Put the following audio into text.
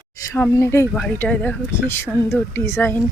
সামনের এই বাড়িটায় দেখো কি সুন্দর ডিজাইন।